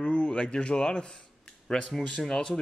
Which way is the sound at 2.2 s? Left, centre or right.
Centre.